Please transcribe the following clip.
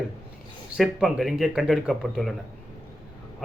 சிற்பங்கள் இங்கே கண்டெடுக்கப்பட்டுள்ளன.